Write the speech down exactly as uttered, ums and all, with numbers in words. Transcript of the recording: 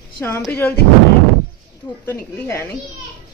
शाम भी जल्दी हो जाएगी, धूप तो निकली है नहीं।